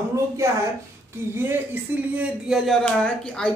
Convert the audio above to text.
हम लोग क्या है कि ये इसीलिए दिया जा रहा है कि।